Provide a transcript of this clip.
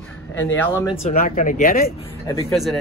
and the elements are not going to get it. And because it